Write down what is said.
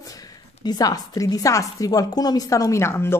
Disastri, disastri, qualcuno mi sta nominando.